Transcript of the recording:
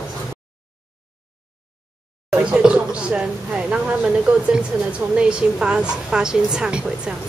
有一些众生，嘿，让他们能够真诚的从内心发心忏悔，这样。